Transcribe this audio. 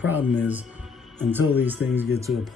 Problem is, until these things get to a